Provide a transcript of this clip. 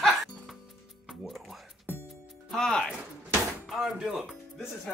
Whoa. Hi, I'm Dylan. This is how.